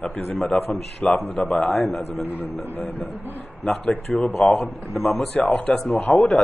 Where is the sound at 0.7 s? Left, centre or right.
Left.